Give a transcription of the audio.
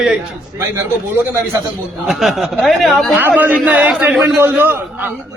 भाई, मेरे को बोलोगे, मैं भी साथ साथ बोलता हूँ। नहीं, आप आप बस इतना एक स्टेटमेंट बोल दो।